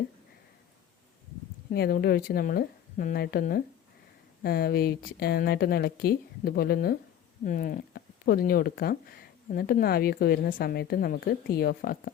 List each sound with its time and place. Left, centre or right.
1.7 s speech: left